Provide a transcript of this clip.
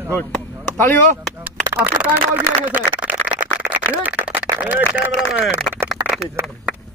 Good, ताली हो। आपको टाइम और भी है सर। ठीक। कैमरामैन। ठीक।